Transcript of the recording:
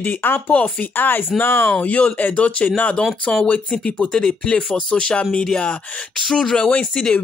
The apple of e eyes now, Yul Edochie now don turn wetin people take dey play for social media. Children wey still dey.